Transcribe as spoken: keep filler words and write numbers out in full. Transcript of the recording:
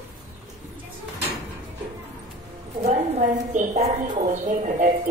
One one Sita की खोज में भटकते।